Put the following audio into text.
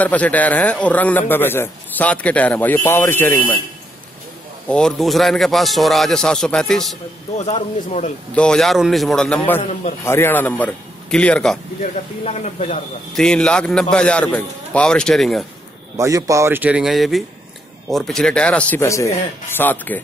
पैसे टायर हैं और रंग 90 पैसे, 7 के टायर हैं भाई, ये पावर स्टीयरिंग में। और दूसरा इनके पास स्वराज है 735, 2019 model, 2019 model, number Haryana number, clear का 3,90,000 रुपए। 3,90,000 रुपए, पावर स्टीयरिंग है भाई, ये पावर स्टीयरिंग है ये भी। और पिछले टायर 80 पैसे, 7 के।